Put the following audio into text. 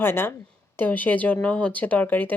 হয় না। তো সেজন্য হচ্ছে তরকারিতে।